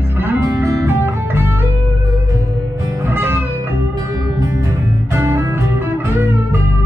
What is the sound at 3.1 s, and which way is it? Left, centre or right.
Music, right.